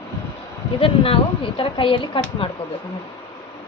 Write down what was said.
ಇದನ್ನು ನಾವು ಈ ಥರ ಕೈಯಲ್ಲಿ ಕಟ್ ಮಾಡ್ಕೋಬೇಕು ನೋಡಿ.